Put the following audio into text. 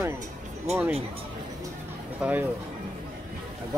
Morning. Ito tayo.